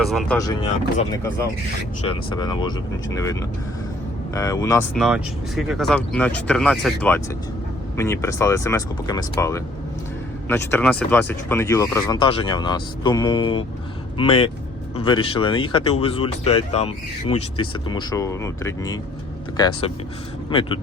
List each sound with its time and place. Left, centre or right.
0.0 s speech: centre
0.3 s speech: centre
4.4 s speech: centre
4.9 s speech: centre